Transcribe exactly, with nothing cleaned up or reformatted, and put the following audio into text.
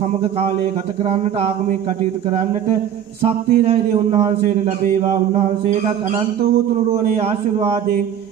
සමග කාලය ගත කරන්නට, ආගමික කටයුතු කරන්නට ශක්තිය ධෛර්යය උන්වහන්සේට ලැබේවා. උන්වහන්සේටත් අනන්ත වූ තුනුරුවනේ ආශිර්වාදයෙන්.